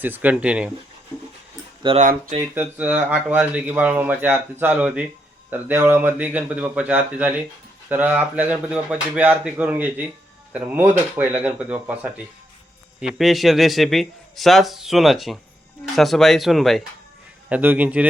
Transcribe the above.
Continue. तर आमच्या इथंच 8 वाजले की बाळूमामाची आरती चालू होती. तर देवळामधली गणपती बाप्पाची आरती झाली, तर आपल्या गणपती बाप्पाची बी आरती करून घ्यायची. तर मोदक पहिला गणपती बाप्पासाठी. ही स्पेशल रेसिपी सास सुनाची, सासूबाई सुनबाई या दोघींची.